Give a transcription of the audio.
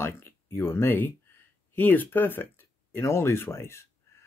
Like you and me, he is perfect in all his ways.